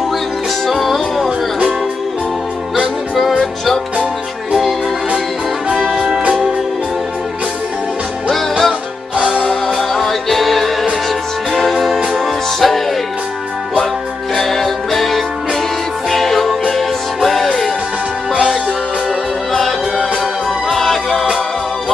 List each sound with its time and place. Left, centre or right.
0.7 s music: centre
3.2 s music: centre
5.9 s music: centre
8.3 s music: centre
9.1 s music: right
9.4 s music: centre
14.3 s music: centre
18.3 s music: centre
19.5 s music: centre